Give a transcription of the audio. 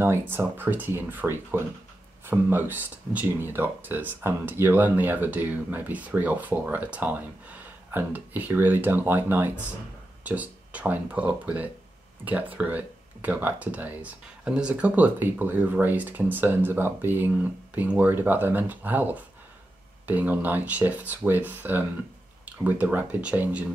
Nights are pretty infrequent for most junior doctors, and you'll only ever do maybe 3 or 4 at a time. And if you really don't like nights, just try and put up with it, get through it, go back to days. And there's a couple of people who have raised concerns about being worried about their mental health, being on night shifts with the rapid change in